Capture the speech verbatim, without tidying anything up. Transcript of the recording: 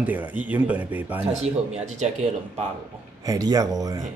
对啦，伊原本的白斑。开始号名，这只叫两百五。嘿，二百五的。